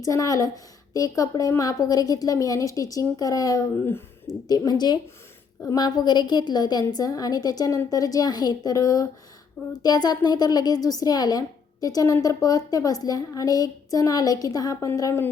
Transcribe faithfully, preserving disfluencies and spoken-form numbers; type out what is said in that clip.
जण आलं, ते कपडे माप वगैरे घेतलं मी आणि स्टिचिंग करा ते म्हणजे माप वगैरे घेतलं त्यांचं. आणि त्याच्यानंतर जे आहे तर त्या जात नाही तर लगेच दुसऱ्या आल्या. त्याच्यानंतर परत त्या बसल्या आणि एक जण आलं की दहा पंधरा मिनटं.